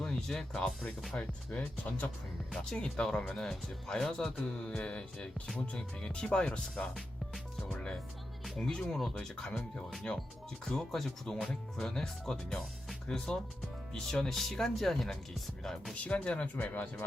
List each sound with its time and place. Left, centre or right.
0.0 s speech: centre
1.1 s speech: left
2.5 s speech: centre
6.9 s music: centre
8.5 s speech: centre
10.7 s speech: centre
16.0 s speech: left